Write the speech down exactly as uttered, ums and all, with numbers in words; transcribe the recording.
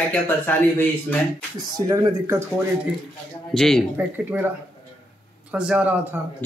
क्या क्या परेशानी हुई इसमें? इस सीलर में दिक्कत हो रही थी। जी। पैकेट मेरा फंस जा रहा था।